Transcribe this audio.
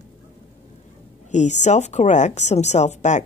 He self-corrects himself back.